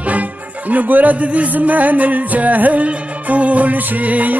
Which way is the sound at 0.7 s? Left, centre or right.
Right.